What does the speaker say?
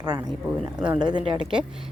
കളറാണ് ഈ പൂവിന്. അതുകൊണ്ട് ഇതിന്റെ ഇടയ്ക്ക്.